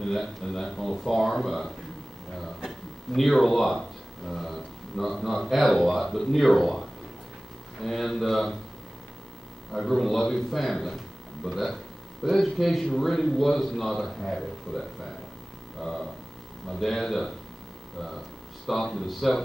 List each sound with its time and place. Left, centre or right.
0.0 s speech: centre
7.8 s speech: centre
9.7 s speech: centre
16.8 s speech: centre
18.7 s speech: centre